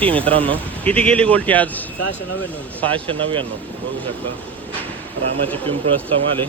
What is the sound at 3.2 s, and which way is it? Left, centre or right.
Speech, centre.